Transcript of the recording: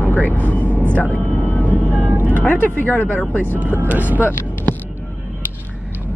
Great. Static. I have to figure out a better place to put this, but.